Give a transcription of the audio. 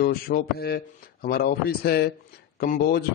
जो शॉप है, हमारा ऑफिस है कंबोज।